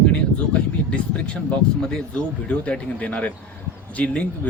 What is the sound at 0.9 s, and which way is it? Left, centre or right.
Speech, centre.